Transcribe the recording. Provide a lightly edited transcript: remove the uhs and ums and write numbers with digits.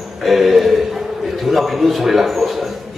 Una opinión sobre las cosas.